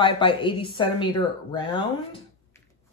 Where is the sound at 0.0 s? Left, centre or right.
Centre.